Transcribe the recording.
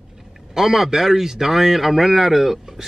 All my batteries dying. I'm running out of